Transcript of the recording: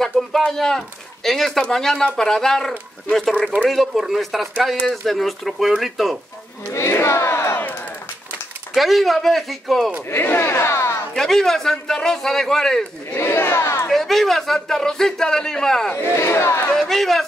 Acompaña en esta mañana para dar nuestro recorrido por nuestras calles de nuestro pueblito. ¡Viva! ¡Que viva México! ¡Viva! ¡Que viva Santa Rosa de Juárez! ¡Viva! ¡Que viva Santa Rosita de Lima! ¡Viva! ¡Que viva